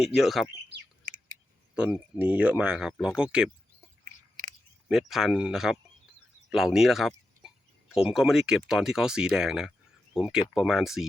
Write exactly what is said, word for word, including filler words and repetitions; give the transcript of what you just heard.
เยอะครับ ต้นนี้เยอะมากครับ เราก็เก็บ เม็ดพันธุ์นะครับ เหล่านี้แหละครับ ผมก็ไม่ได้เก็บตอนที่เขาสีแดงนะ ผมเก็บประมาณสี